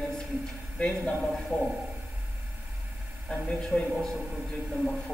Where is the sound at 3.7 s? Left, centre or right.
Centre.